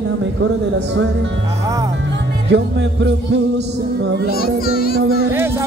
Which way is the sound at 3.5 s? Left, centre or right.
Right.